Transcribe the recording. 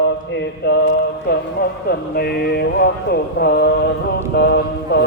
กิจากัมมัสเนวสุธารุนันต